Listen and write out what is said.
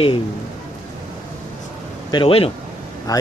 Pero bueno,